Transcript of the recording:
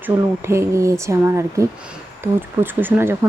চুল উঠে গিয়েছে আমার আর কি। তো পুচকুসোনা যখন